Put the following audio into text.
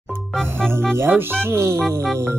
Yoshi.